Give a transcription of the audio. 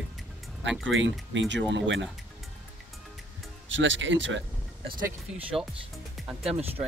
And green means you're on a winner. So let's get into it. Let's take a few shots and demonstrate.